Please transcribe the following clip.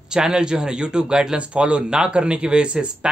Channel जो है ना YouTube guidelines follow ना करने की वजह से।